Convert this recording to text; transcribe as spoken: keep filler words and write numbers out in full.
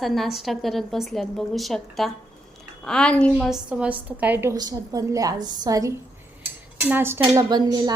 नाश्ता करत बसल्यात, बघू शकता. आणि मस्त मस्त काय डोशात बनले आज, सॉरी, नाश्त्याला बनलेला.